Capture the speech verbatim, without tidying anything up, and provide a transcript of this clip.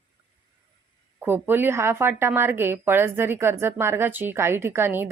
खोपोली हा फाटा मार्गे पळसदरी कर्जत मार्गाची काही ठिकाणी.